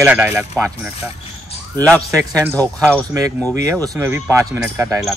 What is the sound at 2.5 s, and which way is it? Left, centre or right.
Speech, centre.